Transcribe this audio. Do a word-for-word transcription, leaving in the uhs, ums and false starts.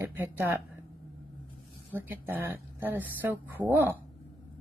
It picked up. Look at that. That is so cool.